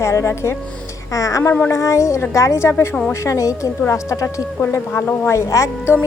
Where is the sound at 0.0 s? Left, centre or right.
Left.